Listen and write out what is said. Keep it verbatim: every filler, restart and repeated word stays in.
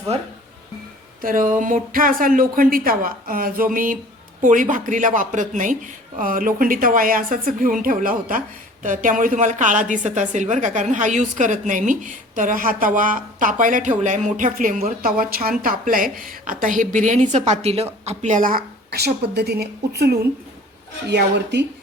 वर तर मोठा असा लोखंडी तवा, जो मी पोळी भाकरीला वापरत नाही, लोखंडी तवा आहे असाच घेऊन ठेवला होता, तर त्यामुळे तुम्हाला काळा दिसत असेल बरं का, कारण हा यूज करत नाही मी. तर हा तवा तापायला ठेवला आहे मोठ्या फ्लेमवर, तवा छान तापला आहे. आता हे बिर्याणीचं पातेलं आपल्याला अशा पद्धतीने उचलून यावरती.